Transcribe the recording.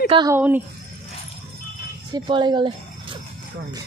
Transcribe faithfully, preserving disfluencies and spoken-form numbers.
ଏକା ହଉନି, ସେ ପଳେଇଗଲେ।